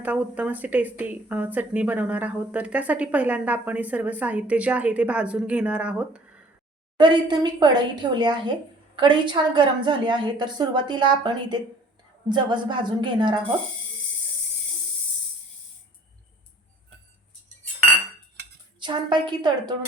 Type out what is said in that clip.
आता उत्तम अशी टेस्टी चटणी बनवणार आहोत. तर त्यासाठी पहिल्यांदा आपण हे सर्व साहित्य जे आहे ते भाजून घेणार आहोत. तर इथे मी कढई ठेवली आहे. कढई छान गरम झाली आहे. तर सुरुवातीला आपण इथे जवस भाजून घेणार आहोत. छानपैकी तडतडून.